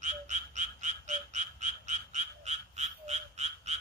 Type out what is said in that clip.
(no speech)